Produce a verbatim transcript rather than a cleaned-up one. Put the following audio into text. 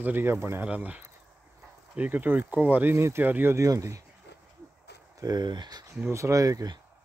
ذریعہ بنیا رہندا۔ اک تاں اکو واری نہیں تیاری اوہدی ہوندی، تے دوسرا ایہہ کہ۔